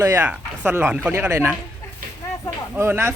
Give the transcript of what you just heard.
เลยอ่ะสลอนเขาเรียกอะไรนะ หน้าสลอน เออหน้า